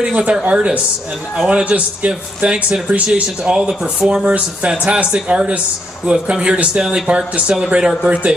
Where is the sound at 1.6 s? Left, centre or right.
Right.